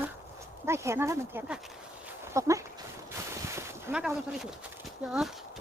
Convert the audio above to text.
ได้แขนมาแล้วหนึ่งแขนค่ะ ตกไหม Mä katson se. เยอะ